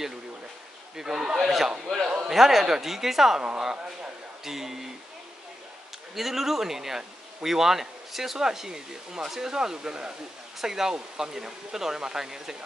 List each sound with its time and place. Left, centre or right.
0.9 s speech: centre
1.3 s speech: centre
3.3 s speech: centre
6.1 s speech: centre